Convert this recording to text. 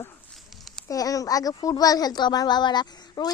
আগে ফুটবল খেলতো আমার বাবারা।